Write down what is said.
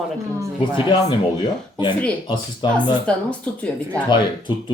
Sonra kırmızıyı koyarsın. Bu free hamle mi oluyor? Yani Bu free. Asistanla Asistanımız tutuyor bir tane. Hayır, tuttu.